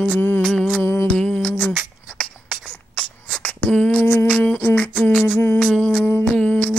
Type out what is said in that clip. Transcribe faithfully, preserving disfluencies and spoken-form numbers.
Mm-hmm.